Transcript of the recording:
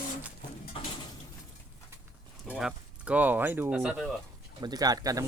ครับก็ให้ดู บรรยากาศการทำ